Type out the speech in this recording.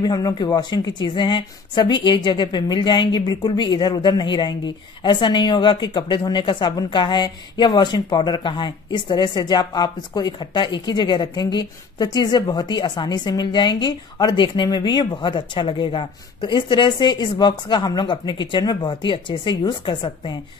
भी हम लोग की वॉशिंग की चीजें हैं सभी एक जगह पे मिल जाएंगी, बिल्कुल भी इधर उधर नहीं रहेंगी। ऐसा नहीं होगा कि कपड़े धोने का साबुन कहाँ है या वॉशिंग पाउडर कहाँ है। इस तरह से जब आप इसको इकट्ठा एक ही जगह रखेंगी तो चीजें बहुत ही आसानी से मिल जाएंगी और देखने में भी ये बहुत अच्छा लगेगा। तो इस तरह से इस बॉक्स का हम लोग अपने किचन में बहुत ही अच्छे से यूज कर सकते हैं।